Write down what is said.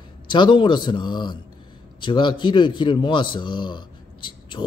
자동으로서는 제가 기를 모아서.